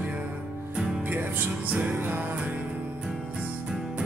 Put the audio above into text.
Pierwszym z Airlines.